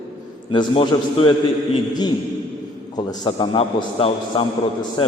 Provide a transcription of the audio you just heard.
Не зможе встояти і дім, коли сатана постав сам проти себе.